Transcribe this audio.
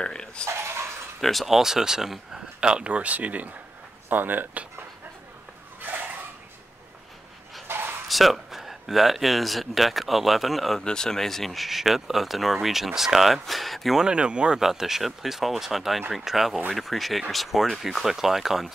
Areas. There's also some outdoor seating on it. So that is deck 11 of this amazing ship of the Norwegian Sky. If you want to know more about this ship, please follow us on Dine Drink Travel. We'd appreciate your support if you click like on